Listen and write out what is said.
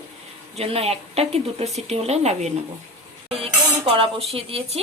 জন্য একটা কি দুটো সিটি হলে নামিয়ে নেবো। এদিকে আমি কড়া বসিয়ে দিয়েছি।